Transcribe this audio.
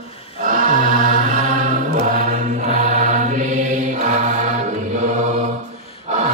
Ahaṃ vandāmi dhātuyo,